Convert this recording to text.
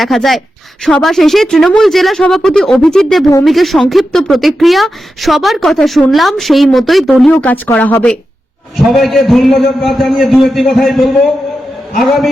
দেখা যায়। সভা শেষে তৃণমূল জেলা সভাপতি অভিজিৎ দেব ভৌমিকের সংক্ষিপ্ত প্রতিক্রিয়া, সবার কথা শুনলাম, সেই মতোই দলীয় কাজ করা হবে। সবাইকে ধন্যবাদ জানিয়ে দু একটি কথাই বলবো। আগামী